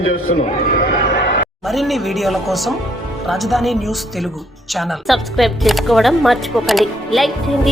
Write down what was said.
చేస్తున్నాం. మరిన్ని వీడియోల కోసం రాజధాని news Telugu channel subscribe చేసుకోవడం మర్చిపోకండి. లైక్ చేయండి.